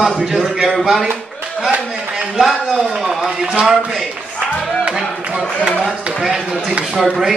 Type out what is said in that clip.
Jessica, everybody. Jaime and Lalo on guitar and bass. Thank you so much. The band's going to take a short break.